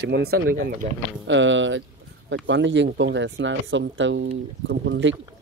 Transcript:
ជាមុនសិនឬក៏មិនដែរ? បច្ចុប្បន្ននេះយើងកំពុងតែស្នើសុំទៅក្រុមហ៊ុនលីក។